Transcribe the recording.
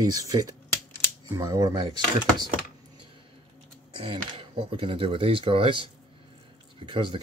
These fit in my automatic strippers. And what we're going to do with these guys is, because the